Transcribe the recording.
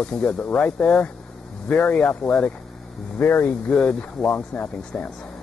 Looking good. But right there, very athletic, very good long snapping stance.